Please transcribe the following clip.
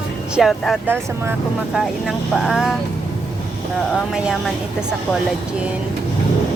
Shout out daw sa mga kumakain ng paa. Oo, mayaman ito sa collagen.